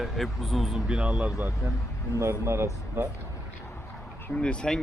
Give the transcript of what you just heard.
Hep uzun uzun binalar zaten bunların arasında. Şimdi sen